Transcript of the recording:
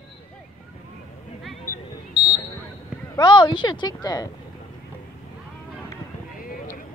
Bro, you should take that.